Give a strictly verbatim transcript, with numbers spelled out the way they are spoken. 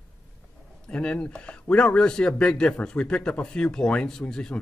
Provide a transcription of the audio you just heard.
And then we don't really see a big difference. We picked up a few points. We can see some